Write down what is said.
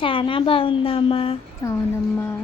చాలా బాగుందమ్మా. అవునమ్మా.